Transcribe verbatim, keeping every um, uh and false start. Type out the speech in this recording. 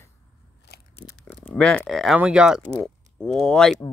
And we got light.